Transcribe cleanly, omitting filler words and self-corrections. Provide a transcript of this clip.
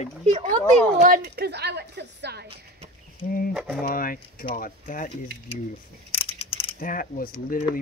He only won because I went to the side. Oh my god, that is beautiful. That was literally.